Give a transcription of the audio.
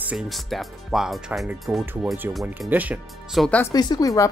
Same step while trying to go towards your win condition. So that's basically wrap.